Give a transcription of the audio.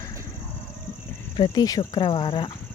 ಪ್ರತಿ ಶುಕ್ರವಾರ.